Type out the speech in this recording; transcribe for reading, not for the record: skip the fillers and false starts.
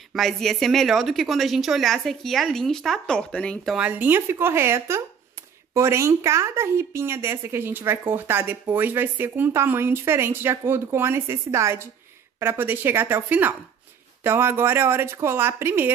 Mas ia ser melhor do que quando a gente olhasse aqui a linha está torta, né? Então, a linha ficou reta, porém, cada ripinha dessa que a gente vai cortar depois vai ser com um tamanho diferente, de acordo com a necessidade, para poder chegar até o final. Então, agora é hora de colar primeiro.